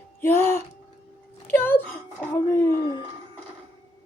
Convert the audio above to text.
Ya. Gel. Abi.